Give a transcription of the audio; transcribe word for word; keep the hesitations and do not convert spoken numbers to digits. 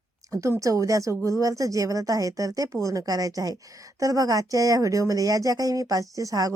तुमचं उद्याचं गुरुवारचं जे व्रत आहे तर ते पूर्ण करायचं आहे. तर बघा, आजच्या या व्हिडिओमध्ये या ज्या काही मी पाच ते सहा.